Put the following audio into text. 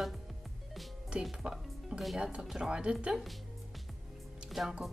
Taip va, galėtų atrodyti. Ten.